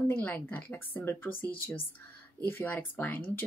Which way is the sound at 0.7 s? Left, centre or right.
Left.